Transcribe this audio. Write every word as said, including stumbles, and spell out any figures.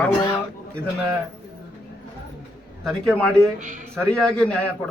ನಾವು ಇದನ್ನ ತನಿಖೆ ಮಾಡಿ ಸರಿಯಾಗಿ ನ್ಯಾಯ ಕೊಡ.